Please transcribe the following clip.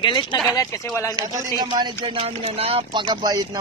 Galit na galit kasi walang na duty. Ito din ang manager namin na napakabait na.